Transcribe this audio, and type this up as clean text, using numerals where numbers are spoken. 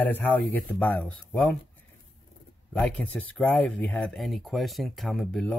That is how you get the BIOS. Well, like and subscribe. If you have any question, comment below.